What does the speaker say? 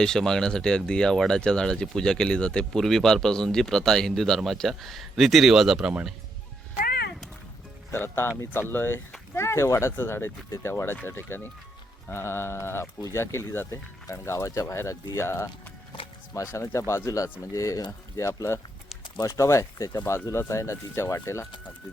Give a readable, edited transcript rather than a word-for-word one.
आयुष्य मागण्यासाठी अगदी या वडाच्या झाडाची पूजा केली जाते. पूर्वीपारपासून जी प्रथा आहे हिंदू धर्माच्या रीतिरिवाजाप्रमाणे. तर आता आम्ही चाललो आहे जिथे वडाचं झाड आहे तिथे, त्या वडाच्या ठिकाणी पूजा केली जाते. कारण गावाच्या बाहेर अगदी या स्मशानाच्या बाजूलाच, म्हणजे जे आपलं बसस्टॉप आहे त्याच्या बाजूलाच आहे, नदीच्या वाटेला अगदी.